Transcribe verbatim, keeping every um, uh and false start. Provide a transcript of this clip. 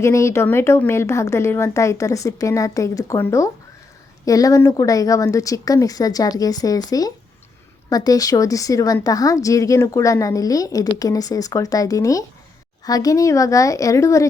ಹಾಗೆಯೇ ಈ ಟೊಮೆಟೊ ಮೇಲ್ಭಾಗದಲ್ಲಿರುವಂಥ ಈ ಥರ ಸಿಪ್ಪೆನ ತೆಗೆದುಕೊಂಡು ಎಲ್ಲವನ್ನು ಕೂಡ ಈಗ ಒಂದು ಚಿಕ್ಕ ಮಿಕ್ಸರ್ ಜಾರ್ಗೆ ಸೇರಿಸಿ, ಮತ್ತು ಶೋಧಿಸಿರುವಂತಹ ಜೀರಿಗೆನೂ ಕೂಡ ನಾನಿಲ್ಲಿ ಇದಕ್ಕೇ ಸೇರಿಸ್ಕೊಳ್ತಾ ಇದ್ದೀನಿ. ಹಾಗೆಯೇ ಇವಾಗ ಎರಡೂವರೆ.